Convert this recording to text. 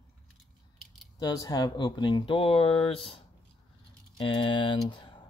Does have opening doors and